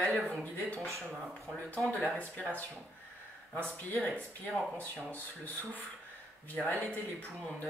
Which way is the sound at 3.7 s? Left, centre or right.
Left.